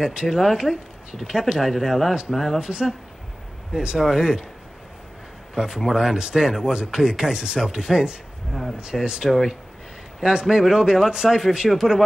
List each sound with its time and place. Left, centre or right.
0.0 s speech: centre
0.4 s speech: centre
2.6 s speech: centre
5.6 s speech: centre